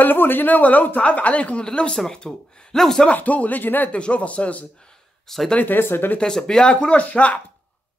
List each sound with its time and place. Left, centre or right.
0.0 s speech: left; by 3.1 s centre
3.1 s speech: left
4.0 s speech: left
5.6 s speech: left
6.1 s speech: centre